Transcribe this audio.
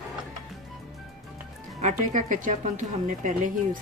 आटे का कच्चापन तो हमने पहले ही।